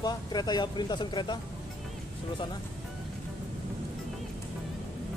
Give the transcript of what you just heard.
Apa kereta ya, perlintasan kereta sebelah sana.